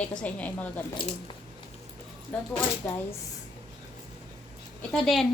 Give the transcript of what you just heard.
Ko sa inyo ay magaganda yun. Don't worry, guys. Ito din.